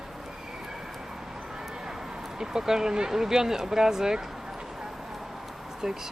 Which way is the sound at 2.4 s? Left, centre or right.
Centre.